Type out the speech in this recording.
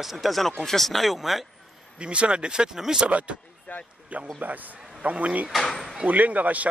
Sante aza na confiance na yo, mais bimission na défaite na miso ya bato yango base bamoni kolengaka.